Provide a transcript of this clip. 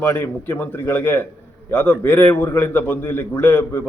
ಮಾಡಿ ಮುಖ್ಯಮಂತ್ರಿಗಳಿಗೆ ಯಾವುದೋ ಬೇರೆ ಊರುಗಳಿಂದ ಬಂದು ಇಲ್ಲಿ ಗುಳ್ಳೆ.